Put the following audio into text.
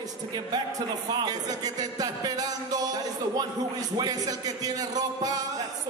To give back to the Father. Que es el que te está esperando. That is the one who is waiting. Que es el que tiene ropa. That's the